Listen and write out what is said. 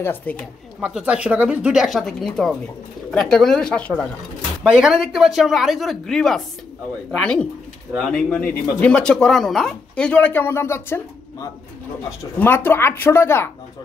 কাছ থেকে মাত্র 400 টাকা পিস, দুইটা একসাথে নিতে হবে, আর একটা করে নিলে 700 টাকা। বা এখানে দেখতে পাচ্ছি আমরা আরেক জোড়া গ্রিবাস রানিং, রানিং মানে ডিম বাচ্চা করানো না। এই জোড়া কেমন দাম যাচ্ছেন? মাত্র 800 টাকা।